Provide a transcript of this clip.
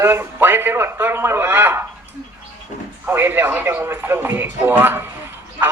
บ่เฮ็ดใส่รถ ต่อลงมาโลด เขาเฮ็ดแล้ว เขาจั่งมาลงนี่ บัว เอ